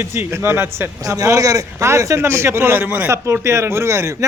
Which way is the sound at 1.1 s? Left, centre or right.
Right.